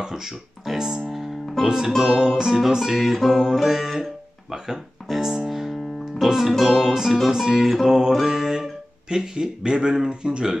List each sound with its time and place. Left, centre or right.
0.0 s speech: centre
1.0 s music: centre
2.0 s speech: centre
5.2 s music: centre
6.2 s speech: centre
7.2 s music: centre
7.8 s speech: centre
8.3 s music: centre
9.1 s speech: centre